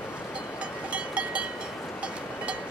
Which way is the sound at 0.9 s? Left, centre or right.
Right.